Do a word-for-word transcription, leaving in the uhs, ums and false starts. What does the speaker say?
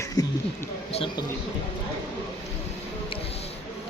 Mm. Masarap pag libre.